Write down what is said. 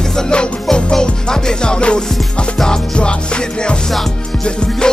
I know with 4 4s, I bet y'all notice. I stop, drop, shit down shop, just to reload.